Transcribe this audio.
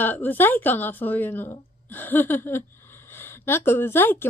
うざいかな、そういうの。なんかうざい気